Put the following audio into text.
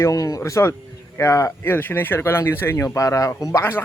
Yung result. Kaya yun, sinishare ko lang din sa inyo para kung baka.